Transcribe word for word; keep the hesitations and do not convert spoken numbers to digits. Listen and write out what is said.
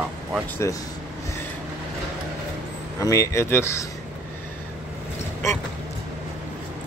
Watch this. I mean, it just.